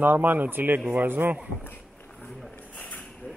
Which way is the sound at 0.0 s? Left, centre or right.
Right.